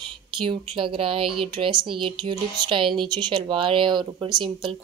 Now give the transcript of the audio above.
Cute लग रहा है ये ड्रेस। ये ट्यूलिप स्टाइल नीचे शलवार है और ऊपर सिंपल।